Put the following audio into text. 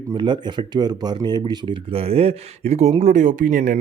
Miller எஃபெக்டிவாக இருப்பார்னு APD சொல்லியிருக்கிறாரு. இதுக்கு உங்களுடைய ஒப்பீனியன் என்ன?